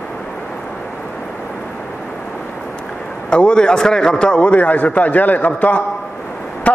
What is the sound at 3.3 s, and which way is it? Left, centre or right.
A man's voice, centre.